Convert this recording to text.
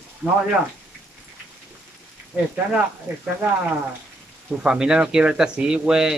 No, ya. Está en la. Tu familia no quiere verte así, güey.